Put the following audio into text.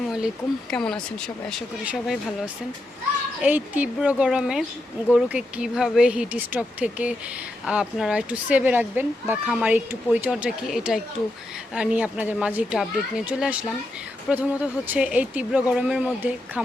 আলাইকুম, কেমন আছেন সবাই? আশা করি সবাই ভালো আছেন। এই তীব্র গরমে গরুকে কিভাবে হিট স্ট্রোক থেকে আপনারা একটু সেভে রাখবেন বা খামারে একটু পরিচর্যা কি, এটা একটু নিয়ে আপনাদের মাঝে একটু আপডেট নিয়ে চলে আসলাম। প্রথমত হচ্ছে এই তীব্র গরমের মধ্যে।